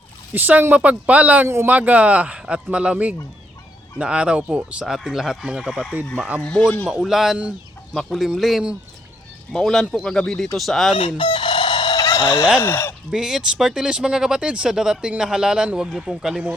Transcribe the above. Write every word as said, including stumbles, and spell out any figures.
Isang mapagpalang umaga at malamig na araw po sa ating lahat, mga kapatid. Maambon, maulan, makulimlim. Maulan po kagabi dito sa amin. Ayan, B H Party List, mga kapatid, sa darating na halalan, huwag niyo pong kalimutan.